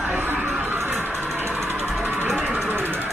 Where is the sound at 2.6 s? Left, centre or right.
Right.